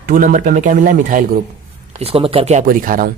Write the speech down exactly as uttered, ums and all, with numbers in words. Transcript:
To number पे हमें क्या मिला है, मिथाइल ग्रुप। इसको मैं करके आपको दिखा रहा हूँ।